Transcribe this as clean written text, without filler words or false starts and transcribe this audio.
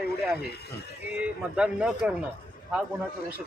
एवढे आहे की मतदान न करणं हा गुन्हा ठरू शकतो.